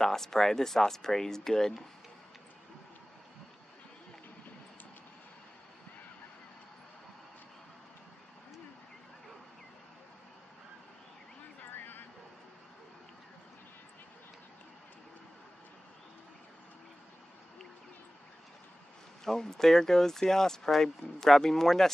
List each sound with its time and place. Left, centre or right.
0.0 s speech: centre
11.7 s a sound: left
19.2 s speech: centre